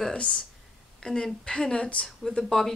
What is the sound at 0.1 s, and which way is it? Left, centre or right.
Speech, centre.